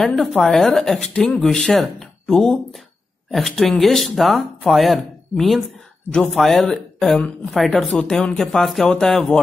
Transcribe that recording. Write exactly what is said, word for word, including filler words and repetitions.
And fire extinguisher to extinguish the fire. Means जो fire fighters होते हैं उनके पास क्या होता है?